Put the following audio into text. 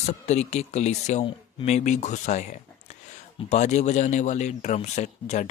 सब तरीके कलीसियाओं में भी घुस आए हैं। बाजे बजाने वाले, ड्रम सेट या।